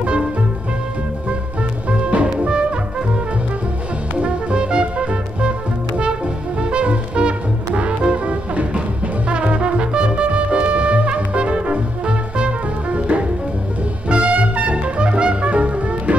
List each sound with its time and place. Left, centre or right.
0.0 s music: right
1.9 s music: right
4.2 s music: right
6.6 s music: right